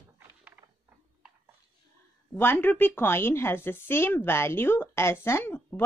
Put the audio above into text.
1 rupee coin has the same value as an